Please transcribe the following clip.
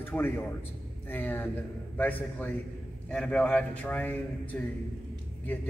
20 yards. And basically, Annabelle had to train to get